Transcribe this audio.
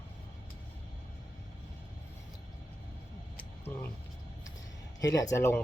ที่เหลือจะลง